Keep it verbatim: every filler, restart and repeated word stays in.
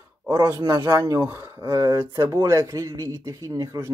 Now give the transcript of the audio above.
O rozmnażaniu cebulek, lilii i tych innych różnych.